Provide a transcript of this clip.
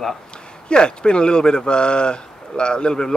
That. Yeah, it's been a little bit of